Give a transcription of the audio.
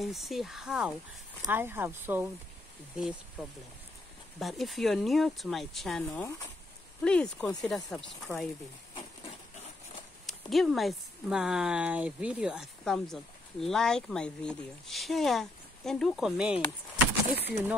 And see how I have solved this problem. But if you're new to my channel, please consider subscribing. Give my video a thumbs up, like my video, share, and do comment if you know.